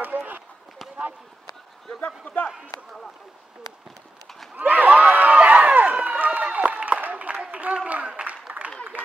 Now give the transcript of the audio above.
Γεωργάκο κοντά, πίσω καλά.